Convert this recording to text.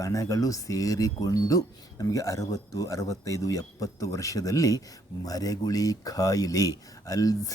ಕಣಗಳು ಸೇರಿಕೊಂಡು ನಮಗೆ 60, 65, 70 ವರ್ಷದಲ್ಲಿ ಮರೆಗುಳಿ ಕಾಯಿಲೆ.